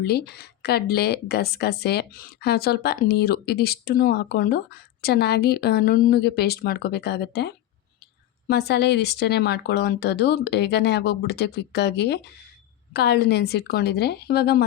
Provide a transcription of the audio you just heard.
ಕಡಲೆ, ಗಸಗಸೆ, ಸ್ವಲ್ಪ ನೀರು ಇದಿಷ್ಟನ್ನು ಹಾಕ್ಕೊಂಡು ಚೆನ್ನಾಗಿ ನುಣ್ಣಗೆ ಪೇಸ್ಟ್ ಮಾಡ್ಕೋಬೇಕಾಗತ್ತೆ. ಮಸಾಲೆ ಇದಿಷ್ಟೇ ಮಾಡ್ಕೊಳ್ಳೋ ಅಂಥದ್ದು, ಬೇಗನೆ ಆಗೋಗ್ಬಿಡುತ್ತೆ ಕ್ವಿಕ್ಕಾಗಿ ಕಾಳು ನೆನೆಸಿಟ್ಕೊಂಡಿದ್ರೆ. ಇವಾಗ.